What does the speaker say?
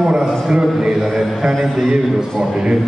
Våra klubbledare kan inte judosporten.